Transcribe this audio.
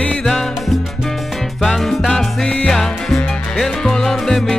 Vida, fantasía, el color de mi